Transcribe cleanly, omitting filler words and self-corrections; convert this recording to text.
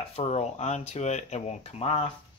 Ferrule onto it, it won't come off.